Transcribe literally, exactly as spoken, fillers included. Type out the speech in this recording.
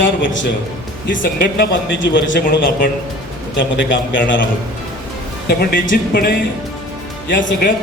चार वर्ष ही संघटना बांधणीची वर्ष म्हणून आपण त्यामध्ये काम करणार आहोत. त्यामुळे निश्चितपणे या सगळ्या.